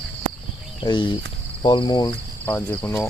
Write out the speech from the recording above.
Ei phol mul ba je hono.